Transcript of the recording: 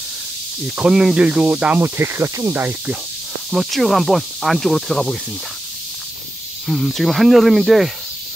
이 걷는 길도 나무 데크가 쭉 나 있고요. 한번 쭉 한번 안쪽으로 들어가 보겠습니다. 지금 한여름인데.